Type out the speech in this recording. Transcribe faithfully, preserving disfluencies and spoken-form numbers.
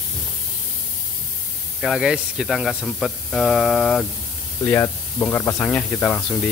Oke lah guys, kita nggak sempet uh, lihat bongkar pasangnya, kita langsung di.